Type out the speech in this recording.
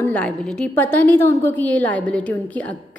Liability, पता नहीं था उनको कि ये लाइबिलिटी उनकी।